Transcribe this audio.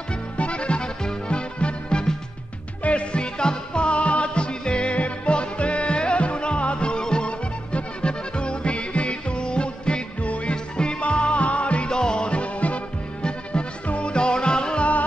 E si t'affacci de botte lu natu, tu vidi tutti dui sti mari d'oru, stu donu alla